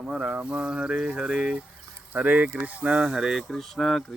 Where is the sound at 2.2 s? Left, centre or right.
Right.